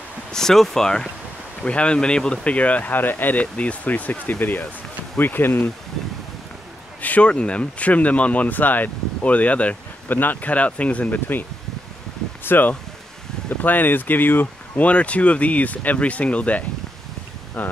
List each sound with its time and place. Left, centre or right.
0.3 s speech: centre; by 5.7 s left
7.0 s speech: left
12.4 s speech: left
14.9 s speech: centre